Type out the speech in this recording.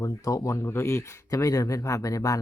บนโต๊ะบนเก้าอี้จะไม่เดินเพ่นพ่านไปในบ้าน